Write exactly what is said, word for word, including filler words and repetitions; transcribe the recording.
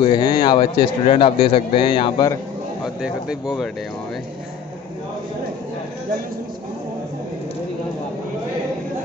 हुए हैं यहाँ बच्चे स्टूडेंट आप देख सकते हैं यहाँ पर, और देख सकते हैं वो बैठे हैं वहाँ पे।